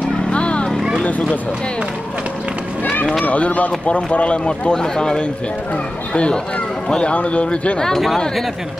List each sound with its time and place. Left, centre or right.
0.3 s vehicle: left
3.3 s speech: left